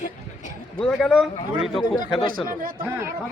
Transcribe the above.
বোঝা গেল? বুড়ি তো খুব খেদো ছিল। হ্যাঁ।